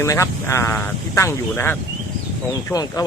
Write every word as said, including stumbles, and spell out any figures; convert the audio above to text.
นะครับอ่าที่ตั้งอยู่นะฮะ ตรงช่วงระห